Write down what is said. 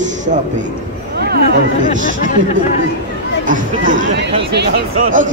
Shopping or fish. Okay.